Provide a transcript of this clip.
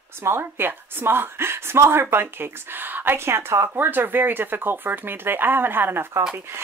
Smaller? Yeah, smaller Bundt cakes. I can't talk. Words are very difficult for me today. I haven't had enough coffee.